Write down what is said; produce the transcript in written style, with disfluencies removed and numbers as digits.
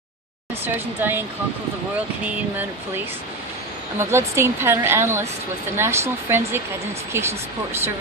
Sergeant Diane Konkel of the Royal Canadian Mounted Police. I'm a bloodstain pattern analyst with the National Forensic Identification Support Service.